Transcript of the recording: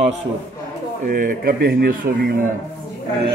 Nosso Cabernet Sauvignon.